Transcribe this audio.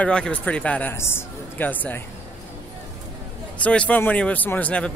Rocket was pretty badass, I gotta say. It's always fun when you're with someone who's never